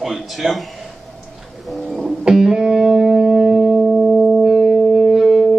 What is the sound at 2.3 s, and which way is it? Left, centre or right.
Music, centre.